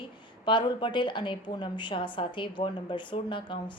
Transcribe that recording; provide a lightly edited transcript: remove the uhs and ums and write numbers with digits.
પારુલ પટેલ અને પૂનમ શાહ સાથે ward number 16ના councillor.